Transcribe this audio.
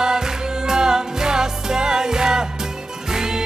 Χαρούλα μια σαλιά.